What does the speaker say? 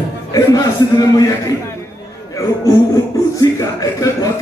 E ma sitine mu yeki. U sika, eke.